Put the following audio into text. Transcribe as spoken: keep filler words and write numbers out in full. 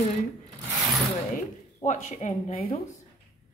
Two, three. Watch your end needles.